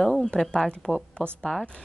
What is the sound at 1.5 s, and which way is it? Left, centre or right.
Speech, centre.